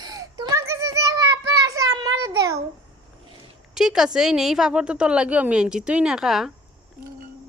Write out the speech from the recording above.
তোমার কাছে যে পাপড় আছে, আমার দেও। ঠিক আছে, এই নেই পাপড় তো তোর লাগেও আমি আনছি, তুই না খা।